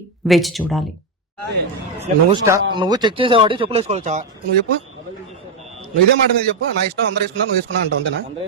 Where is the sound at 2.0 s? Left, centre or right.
Centre.